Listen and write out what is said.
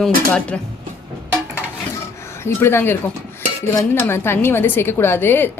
உங்களுக்கு காட்டுறேன். இப்படி தாங்க இருக்கும். இது வந்து நம்ம தண்ணி வந்து சேர்க்கக்கூடாது.